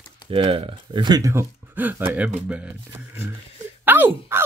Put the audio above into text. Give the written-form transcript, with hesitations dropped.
Yeah, even though I am a man. Ow!